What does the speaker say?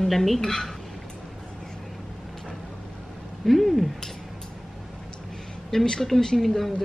Lamig. Namiss ko tong sinigang.